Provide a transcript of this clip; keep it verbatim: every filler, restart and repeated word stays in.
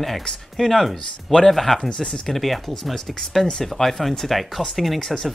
X. Who knows? Whatever happens, this is going to be Apple's most expensive iPhone to date, costing in excess of